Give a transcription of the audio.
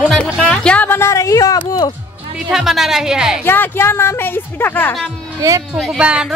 क्या बना रही हो अबू? पीठा बना रही है। क्या क्या नाम है इस पीठा का? ये भगवान।